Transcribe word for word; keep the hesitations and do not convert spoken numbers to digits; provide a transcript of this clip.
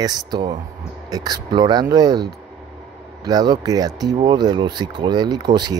Esto, explorando el lado creativo de los psicodélicos y.